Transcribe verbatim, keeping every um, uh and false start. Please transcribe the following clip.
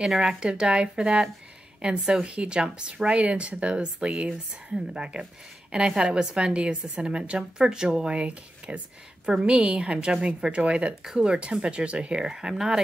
interactive die for that. And so he jumps right into those leaves in the back up. And I thought it was fun to use the sentiment, jump for joy, because for me, I'm jumping for joy that cooler temperatures are here. I'm not a